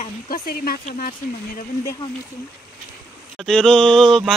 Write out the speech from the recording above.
हामी कसरी माछा मार्छौँ भनेर पनि देखाउनेछौँ। तेरो।